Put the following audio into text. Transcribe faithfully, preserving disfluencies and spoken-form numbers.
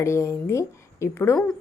Ready అయింది. ఇప్పుడు.